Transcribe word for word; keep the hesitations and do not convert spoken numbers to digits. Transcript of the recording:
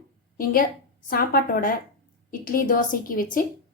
நீங்கள் சாப்பாட்டோட இட்லி தோசைக்கு வச்சு.